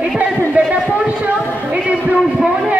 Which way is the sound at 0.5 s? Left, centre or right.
Right.